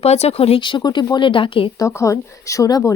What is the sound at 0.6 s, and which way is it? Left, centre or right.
Speech, left.